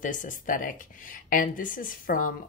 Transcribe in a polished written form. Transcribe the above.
This aesthetic. And this is from